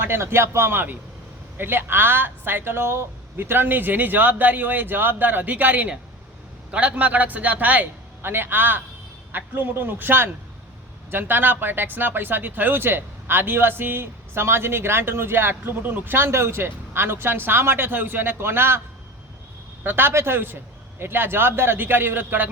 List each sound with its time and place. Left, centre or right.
0.0 s a woman's voice: right
19.8 s speech: right